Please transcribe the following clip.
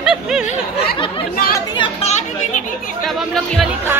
तब हम लोग केवल ही खा।